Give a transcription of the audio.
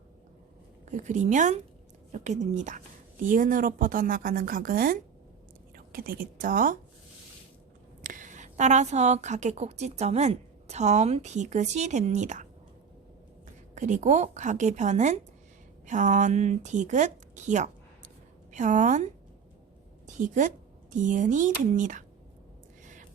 그리면 이렇게 됩니다. 니은으로 뻗어나가는 각은 이렇게 되겠죠. 따라서 각의 꼭지점은 점 디귿이 됩니다. 그리고 각의 변은 변 디귿 기역, 변 디귿 니은이 됩니다.